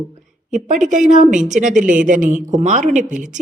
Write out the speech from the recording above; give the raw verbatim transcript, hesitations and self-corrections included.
ఇప్పటికైనా మించినది లేదని కుమారుని పిలిచి.